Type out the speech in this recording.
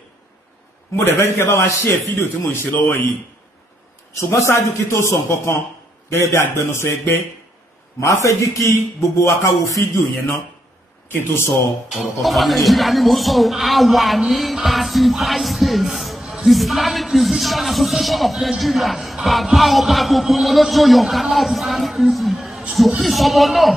Mo dẹ̀ fẹ́ kí ẹ bá wa share fídíò tí mò ń ṣe lọ́wọ́ yìí. Ṣùgbọ́n ṣáájú kí tó sọ nǹkan kan gẹ́gẹ́ bí agbẹnusọ ẹgbẹ́, màá fẹ́ jí kí gbogbo wa ká wo fídíò yẹn ná kí n tó sọ ọ̀rọ̀ kankan lórí ẹ̀. Nàìjíríà ni mo sọ o. A wà ní 35 states. Islamic Musician Association of Nigeria, bàbá ọba gbogbo wọn lójú òyò ọ̀gá of Islamic music. Sòkè sọmọ náà.